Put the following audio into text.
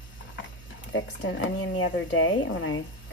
Fixed an onion the other day, and when I